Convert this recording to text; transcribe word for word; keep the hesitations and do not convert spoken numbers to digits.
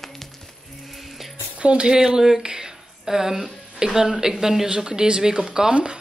Ik vond het heel leuk. Um, ik ben, ik ben dus ook deze week op kamp.